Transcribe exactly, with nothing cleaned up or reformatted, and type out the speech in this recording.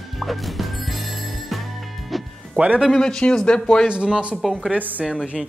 quarenta minutinhos depois do nosso pão crescendo, gente.